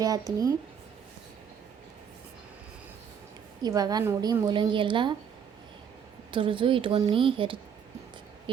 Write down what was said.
ಆತೀನಿ. ಇವಾಗ ನೋಡಿ, ಮೂಲಂಗಿ ಎಲ್ಲ ತುರಿದು ಇಟ್ಕೊಂಡಿ.